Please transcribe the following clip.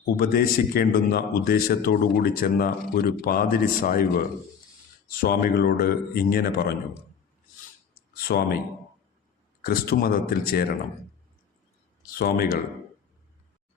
ഉപദേശിക്കേണ്ടുന്ന ഉദ്ദേശത്തോടുകൂടി ചെന്ന ഒരു പാതിരി സായിവ് സ്വാമികളോട് ഇങ്ങനെ പറഞ്ഞു: സ്വാമി, ക്രിസ്തുമതത്തിൽ ചേരണം. സ്വാമികൾ.